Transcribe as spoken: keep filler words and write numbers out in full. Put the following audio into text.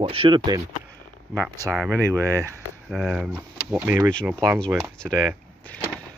What should have been nap time anyway, um, what my original plans were for today.